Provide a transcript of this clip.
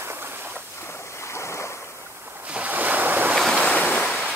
(no speech)